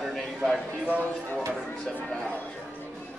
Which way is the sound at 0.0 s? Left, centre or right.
Centre.